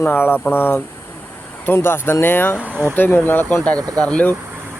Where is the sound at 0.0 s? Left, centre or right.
Left.